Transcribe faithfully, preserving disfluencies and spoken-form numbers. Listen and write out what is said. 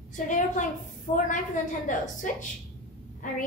So today we're playing Fortnite for the Nintendo Switch. Arena.